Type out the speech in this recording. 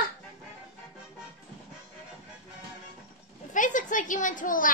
Your face looks like you went to a